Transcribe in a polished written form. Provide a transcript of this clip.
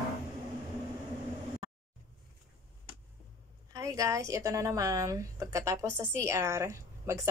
Hi guys, ito na naman. Pagkatapos sa CR,